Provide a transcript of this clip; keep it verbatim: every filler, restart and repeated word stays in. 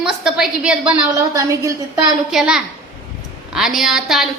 मस्तपैकी बेत बनवला होता. मी गेलते तालुक्याला आणि अं, तालुक्या.